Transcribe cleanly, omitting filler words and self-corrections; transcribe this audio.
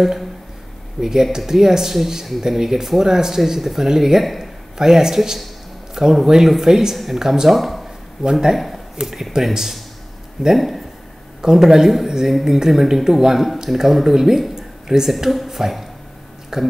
We get 3 asterisk, and then we get 4 asterisk, then finally we get 5 asterisk. Count while loop fails and comes out one time, it prints. Then counter value is incrementing to 1 and counter 2 will be reset to 5. Come.